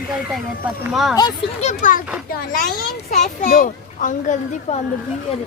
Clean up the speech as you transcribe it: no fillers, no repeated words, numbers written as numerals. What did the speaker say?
Tiger பார்த்தோமா? சிங்கம் பார்க்கட்டும், லயன் சேஃபர். இதோ அங்கேருந்து இப்போ அந்த.